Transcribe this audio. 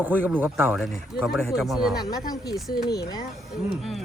คุยกับลูกกับเต่าได้นี่ข่อยบ่ได้ให้เจ้ามาเว้า ซื้อนั่นมาทางผีซื้อนี่แม่